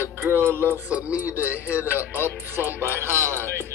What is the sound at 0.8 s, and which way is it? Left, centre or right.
Speech, right.